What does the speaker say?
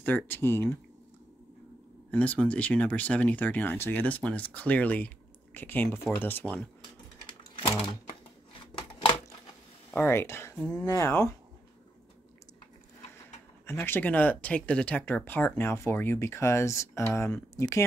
13, and this one's issue number 7039. So yeah, this one is clearly came before this one. All right, now I'm actually going to take the detector apart now for you because you can.